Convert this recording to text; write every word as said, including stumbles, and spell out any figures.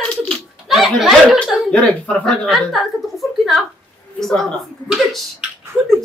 Yare farfara ka qaada. Gacantaada ka qufulkina. Ku dhej, ku dhej.